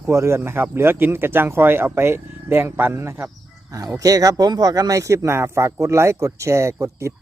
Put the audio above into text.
ครัวเรือนนะครับ เหลือกินกระจังคอยเอาไปแบ่งปันนะครับโอเคครับผมพอกันใหม่คลิปหน้าฝากกดไลค์กดแชร์กดติด